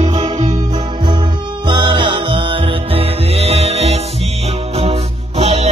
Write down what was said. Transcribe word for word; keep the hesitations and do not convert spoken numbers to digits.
Para darte de besitos al